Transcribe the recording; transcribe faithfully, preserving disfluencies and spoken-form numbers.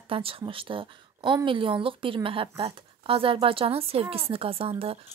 Çıxmışdı. on milyonluq bir məhəbbət. Azərbaycanın sevgisini qazandı.